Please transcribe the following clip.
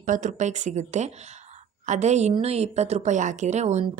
20 ರೂಪಾಯಿಗೆ ಸಿಗುತ್ತೆ. ಅದೇ ಇನ್ನೂ 20 ರೂಪಾಯಿ ಹಾಕಿದರೆ ಒಂದು.